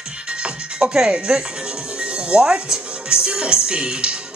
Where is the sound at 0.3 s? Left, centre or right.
Centre.